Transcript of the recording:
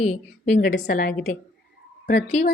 ವಿಂಗಡಿಸಲಾಗಿದೆ. ಪ್ರತಿ.